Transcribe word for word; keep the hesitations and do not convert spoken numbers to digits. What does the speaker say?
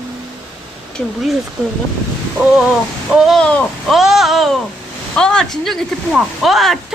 지금 물이 샜거든요. 어어어어어어 어, 진정해 태풍아. 어.